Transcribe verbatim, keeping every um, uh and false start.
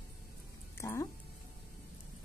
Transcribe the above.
Tá?